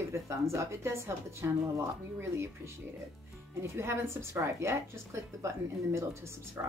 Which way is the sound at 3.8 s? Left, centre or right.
Right.